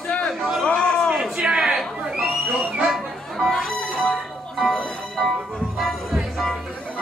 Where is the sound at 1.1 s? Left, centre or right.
Centre.